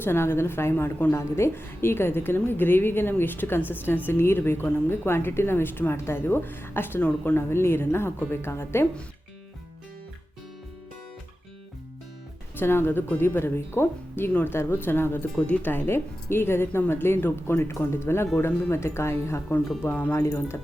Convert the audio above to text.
ಚೆನ್ನಾಗಿ ಅದನ್ನು ಫ್ರೈ ಮಾಡ್ಕೊಂಡಾಗಿದೆ. ಈಗ ಇದಕ್ಕೆ ನಮಗೆ ಗ್ರೇವಿಗೆ ನಮ್ಗೆ ಎಷ್ಟು ಕನ್ಸಿಸ್ಟೆನ್ಸಿ ನೀರು ಬೇಕು, ನಮಗೆ ಕ್ವಾಂಟಿಟಿ ನಾವು ಎಷ್ಟು ಮಾಡ್ತಾಯಿದ್ದೀವೋ ಅಷ್ಟು ನೋಡ್ಕೊಂಡು ನಾವಿಲ್ಲಿ ನೀರನ್ನು ಹಾಕ್ಕೋಬೇಕಾಗತ್ತೆ. ಚೆನ್ನಾಗದು ಕುದಿ ಬರಬೇಕು. ಈಗ ನೋಡ್ತಾ ಇರ್ಬೋದು, ಚೆನ್ನಾಗದು ಕುದೀತಾ ಇದೆ. ಈಗ ಅದಕ್ಕೆ ನಾವು ಮೊದಲೇನು ರುಬ್ಕೊಂಡು ಇಟ್ಕೊಂಡಿದ್ವಲ್ಲ ಗೋಡಂಬಿ ಮತ್ತು ಕಾಯಿ ಹಾಕ್ಕೊಂಡು ಮಾಡಿರುವಂಥ.